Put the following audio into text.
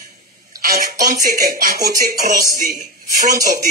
I come take a kpako take cross the front of the.